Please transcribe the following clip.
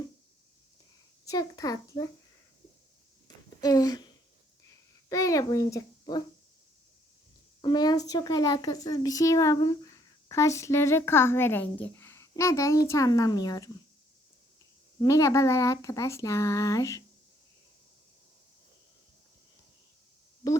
Çok tatlı. Böyle bir oyuncak bu. Ama yalnız çok alakasız bir şey var bunun. Kaşları kahverengi. Neden hiç anlamıyorum. Merhabalar arkadaşlar. Bu